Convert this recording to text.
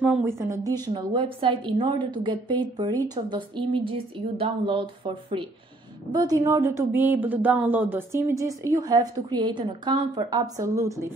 With an additional website in order to get paid per each of those images you download for free. But in order to be able to download those images, you have to create an account for absolutely